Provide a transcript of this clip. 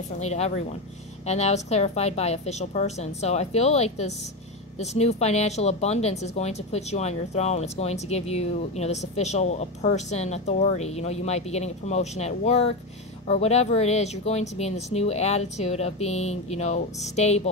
Differently to everyone. And that was clarified by official person. So I feel like this new financial abundance is going to put you on your throne. It's going to give you, you know, this official person authority. You know, you might be getting a promotion at work or whatever it is. You're going to be in this new attitude of being, you know, stable.